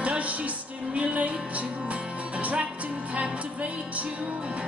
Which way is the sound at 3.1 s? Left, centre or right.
Right.